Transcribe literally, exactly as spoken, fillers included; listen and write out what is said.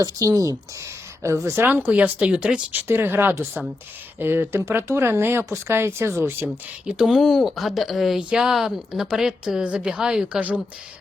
В тіні. Е, Зранку я встаю тридцять чотири градуса, Е, температура не опускається зовсім. І тому гада- е, я наперед забігаю і кажу.